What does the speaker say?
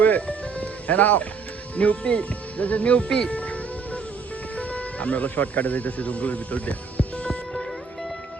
হ্যাঁ, নিউপি, নিউপি। আমরা হলো শর্টকাটে যাইতেছি জঙ্গলের ভিতর দিয়ে।